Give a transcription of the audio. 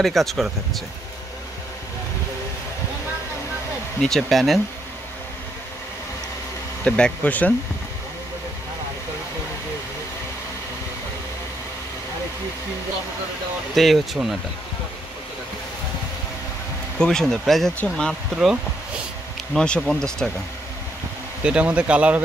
কাজ করা থাকছে, নিচে প্যানেল, এটা ব্যাক পোর্শন। তো এই হচ্ছে ওনাটা, খুবই সুন্দর। প্রাইস হচ্ছে মাত্র 950 টাকা। তো এটার মধ্যে কালার হবে।